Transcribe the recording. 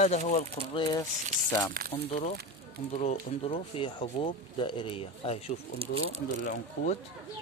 هذا هو القريص السام. انظروا انظروا انظروا، في حبوب دائرية. هاي شوف، انظروا انظروا العنقود.